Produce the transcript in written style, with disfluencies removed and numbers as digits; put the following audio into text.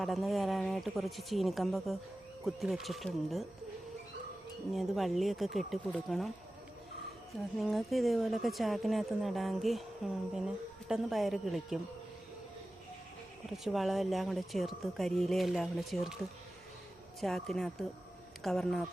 കടന്നു കയറാനായിട്ട് കുറച്ച് ചീനിക്കമ്പൊക്കെ കുത്തി വെച്ചിട്ടുണ്ട്. ഇനി അത് വള്ളിയൊക്കെ കെട്ടി കൊടുക്കണം. നിങ്ങൾക്ക് ഇതേപോലൊക്കെ ചാക്കിനകത്ത് നടാമെങ്കിൽ പിന്നെ പെട്ടെന്ന് പയർ കിളിക്കും. കുറച്ച് വളമെല്ലാം കൂടെ ചേർത്ത്, കരിയിലയെല്ലാം കൂടെ ചേർത്ത് ചാക്കിനകത്ത് കവറിനകത്ത്.